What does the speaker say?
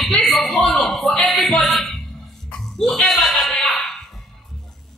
Place of honor for everybody, whoever that they are.